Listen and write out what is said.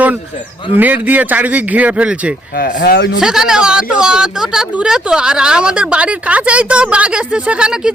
Net দিয়ে চারিদিক ঘিরে ফেলেছে। সেখানে অতটা দূরে তো, আর আমাদের বাড়ির কাছেই তো বাঘ এসছে, সেখানে কি।